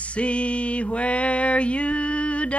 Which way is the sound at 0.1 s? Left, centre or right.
Left.